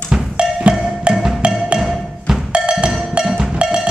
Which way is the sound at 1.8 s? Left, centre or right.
Centre.